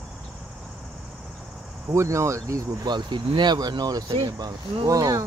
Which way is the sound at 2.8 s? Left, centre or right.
Right.